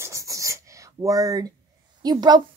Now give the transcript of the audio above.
Word. You broke.